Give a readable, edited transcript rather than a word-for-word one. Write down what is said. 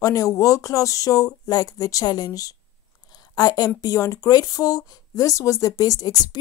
on a world-class show like The Challenge. I am beyond grateful. This was the best experience.